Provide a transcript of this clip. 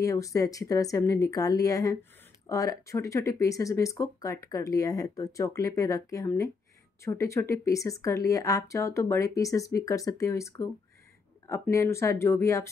है उससे अच्छी तरह से हमने निकाल लिया है और छोटे छोटे पीसेस में इसको कट कर लिया है। तो चौकले पे रख के हमने छोटे छोटे पीसेस कर लिए। आप चाहो तो बड़े पीसेस भी कर सकते हो इसको, अपने अनुसार जो भी आप।